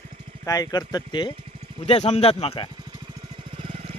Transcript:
काय करतात ते उद्या समजात माका.